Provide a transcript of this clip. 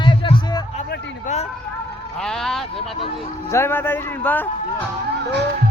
આયોજક છે આપણા ટીનભા. હા, જય માતાજી. જય માતાજી ટીનભા. તો.